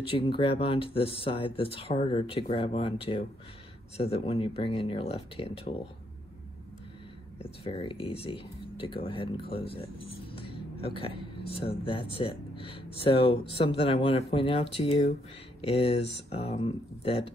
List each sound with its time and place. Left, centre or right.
0.1 s speech: centre
7.6 s speech: left